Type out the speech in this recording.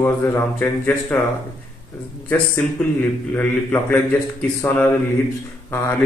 Towards the Ram Charan, just simple lip lock, like just kiss on her lips.